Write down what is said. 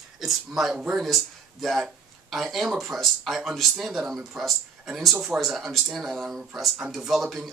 It's my awareness that I am oppressed, I understand that I'm oppressed, and insofar as I understand that I'm oppressed, I'm developing